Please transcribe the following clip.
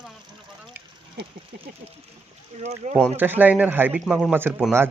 50 লাইনের হাইব্রিড মাগুর মাছের পোনা।